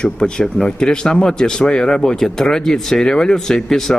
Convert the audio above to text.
Подчеркнуть. Кришнамурти в своей работе «Традиции революции» писал.